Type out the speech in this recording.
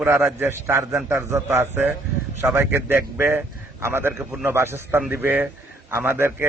ত্রিপুরা রাজ্যের স্টার জেন্টার যত আছে সবাইকে দেখবে, আমাদেরকে পূর্ণ বাসস্থান দিবে, আমাদেরকে।